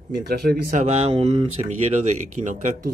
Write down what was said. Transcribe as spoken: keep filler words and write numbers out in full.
Mientras revisaba un semillero de Echinocactus.